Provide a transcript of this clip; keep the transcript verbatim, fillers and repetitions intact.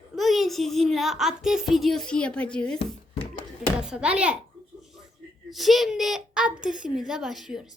Bugün sizinle abdest videosu yapacağız. Burada sandalye. Şimdi abdestimize başlıyoruz.